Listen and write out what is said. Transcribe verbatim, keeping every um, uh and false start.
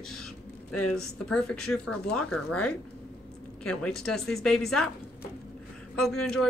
Is the perfect shoe for a blogger, right? Can't wait to test these babies out. Hope you enjoy.